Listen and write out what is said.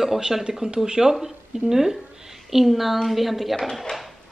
Och kör lite kontorsjobb nu innan vi hämtar grabbarna.